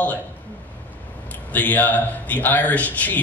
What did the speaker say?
The Irish chief.